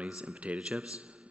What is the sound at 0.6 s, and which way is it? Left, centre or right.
Speech, centre.